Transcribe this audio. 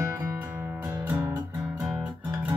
(no speech)